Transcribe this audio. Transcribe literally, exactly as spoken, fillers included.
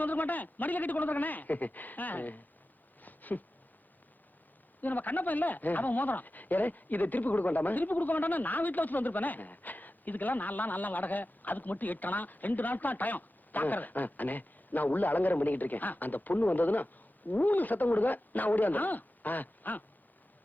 வந்துருக்க மாட்டேன், மடியில கட்டி கொண்டு வந்துருக்கனே. இது நம்ம கண்ணப்பன் இல்ல, அவன் மோதிரம். ஏனே, இதை திருப்பி கொடுக்க வேண்டாமா? திருப்பி கொடுக்க வேண்டாம்னா நான் வீட்டுல வச்சுட்டு வந்திருப்பேனே. இதுக்கெல்லாம் நாலு நாள் நல்லா வாடகை, அதுக்கு மட்டும் எட்டனா ரெண்டு நாள் தான் டைம். ஜாக்கிரதை. ஆ, அண்ணே, நான் உள்ள அலங்காரம் பண்ணிக்கிட்டு இருக்கேன். ஆ. அந்த பொண்ணு வந்ததுன்னா ஊனு சத்தம் கொடுங்க, நான் ஓடி ஆ. ஆ. ஆ.